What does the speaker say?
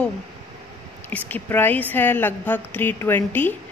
इसकी प्राइस है लगभग 320।